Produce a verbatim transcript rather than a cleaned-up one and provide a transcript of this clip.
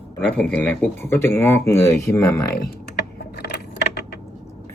แล้วผมแข็งแรงปุ๊บเขาก็จะงอกเงยขึ้นมาใหม่